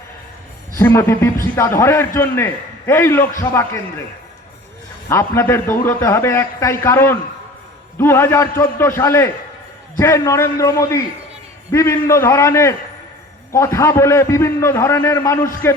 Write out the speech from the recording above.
শ্রীমতী দীপ্সিতা ধরের জন্যে এই লোকসভা কেন্দ্রে আপনাদের দৌড়তে হবে একটাই কারণ, 2014 সালে যে নরেন্দ্র মোদী বিভিন্ন ধরনের কথা বলে বিভিন্ন ধরনের মানুষকে।